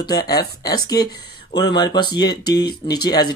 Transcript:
होता है FS के, और हमारे पास ये टी नीचे एज।